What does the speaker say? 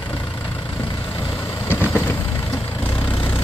(no speech)